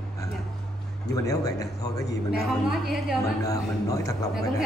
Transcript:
À. Dạ. Nhưng mà nếu vậy nè, thôi cái gì mình Mẹ không nói gì hết trơn á. Mình nói thật lòng vậy nè.